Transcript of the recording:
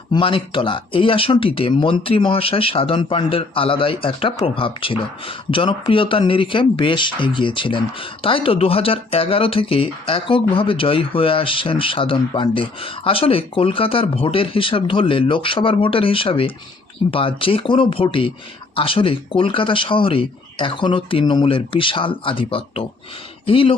মানিকতলা এই আসনটিতে মন্ত্রী মহাশয় সাধন পাণ্ডের আলাদাই একটা প্রভাব ছিল, জনপ্রিয়তার নিরিখে বেশ এগিয়েছিলেন। তাই তো 2011 থেকে এককভাবে জয়ী হয়ে আসছেন সাধন পাণ্ডে। আসলে কলকাতার ভোটের হিসাব ধরলে লোকসভার ভোটের হিসাবে বা যে কোনো ভোটে আসলে কলকাতা শহরে এখনও তৃণমূলের বিশাল আধিপত্য। এই।